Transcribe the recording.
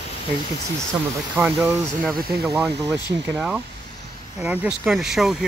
There you can see some of the condos and everything along the Lachine Canal. And I'm just going to show here.